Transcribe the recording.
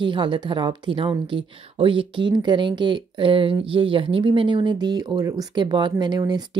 ही हालत ख़राब थी ना उनकी। और यकीन करें कि ये यखनी भी मैंने उन्हें दी और उसके बाद मैंने उन्हें।